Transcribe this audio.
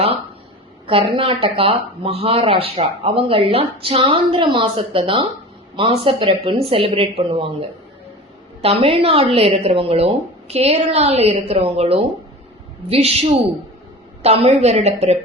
கர்நாடகா, மகாராஷ்டிரா அவங்கெல்லாம் சாந்திர மாசத்தை தான் மாசப்பிறப்புன்னு செலிப்ரேட் பண்ணுவாங்க. தமிழ்நாடுல இருக்கிறவங்களும் கேரளால இருக்கிறவங்களும் விஷு தமிழ் வருட பிறப்பு.